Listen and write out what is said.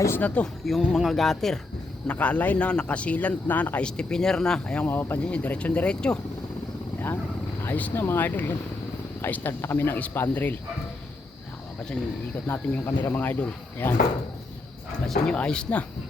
Ayos na to, yung mga gutter. Naka-align na, naka-sealant na, naka-stiffener na. Ayan, mapapansin nyo, diretso-diretso. Ayan, ayos na mga idol. Yan. Naka-start na kami ng spandrel. Ayan, mapapansin nyo, ikot natin yung camera mga idol. Ayan. Mapapansin nyo, ayos na.